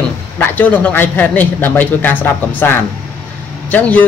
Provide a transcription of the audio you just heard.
ដាក់ចូលនៅក្នុង iPad នេះដើម្បីធ្វើការស្ដាប់កម្សាន្ត។ អញ្ចឹងយើង